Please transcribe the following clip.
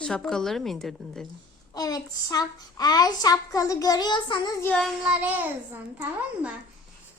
Şapkaları mı indirdin dedin? Evet, eğer şapkalı görüyorsanız yorumlara yazın, tamam mı?